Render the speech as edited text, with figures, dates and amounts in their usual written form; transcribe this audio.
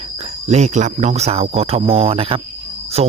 เลขลับน้องสาวกทมนะครับ ส่ง